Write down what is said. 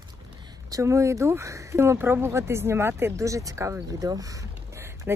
Чому йду? Будемо пробувати знімати дуже цікаве відео.